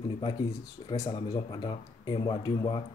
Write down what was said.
Pour ne pas qu'ils restent à la maison pendant un mois, 2 mois.